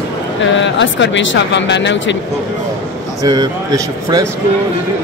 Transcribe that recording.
Aszkorbinsav van benne, úgyhogy És fresco.